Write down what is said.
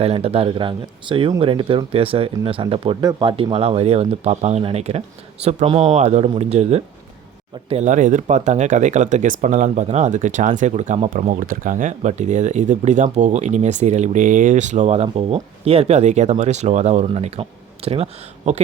சைலண்ட்டாக தான் இருக்கிறாங்க. ஸோ இவங்க ரெண்டு பேரும் பேச இன்னும் சண்டை போட்டு பாட்டிமாலாம் வெளியே வந்து பார்ப்பாங்கன்னு நினைக்கிறேன். ஸோ ப்ரொமோ அதோடு முடிஞ்சது. பட் எல்லோரும் எதிர்பார்த்தாங்க கதைக்களத்தை கெஸ் பண்ணலான்னு பார்த்தோன்னா அதுக்கு சான்ஸே கொடுக்காம ப்ரொமோ கொடுத்துருக்காங்க. பட் இது இப்படி தான் போகும். இனிமேல் சீரியல் இப்படியே ஸ்லோவாக தான் போகும். டிஆர்பி அதுக்கேற்ற மாதிரி ஸ்லோவாக தான் வரும்னு நினைக்கிறோம். சரிங்களா? ஓகே.